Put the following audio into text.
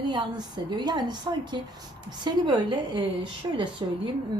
Yalnız hissediyor. Yani sanki seni böyle şöyle söyleyeyim.